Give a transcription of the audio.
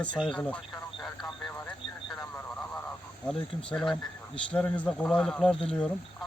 Saygılar. Başkanımız Erkan Bey var. Hepsinin selamları var. Allah razı olsun. Aleyküm selam. İşlerinizde kolaylıklar diliyorum.